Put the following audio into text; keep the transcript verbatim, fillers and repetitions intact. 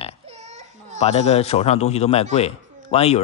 把这个手上东西都卖贵，万一有人。